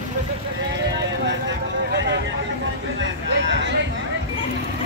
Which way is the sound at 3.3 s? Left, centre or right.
Right.